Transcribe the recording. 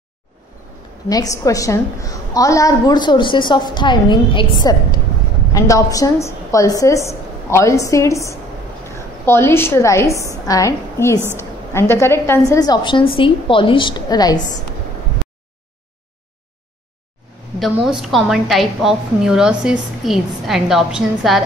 Next question, all are good sources of thiamine except, and the options pulses, oil seeds, polished rice and yeast. And the correct answer is option C, polished rice. The most common type of neurosis is, and the options are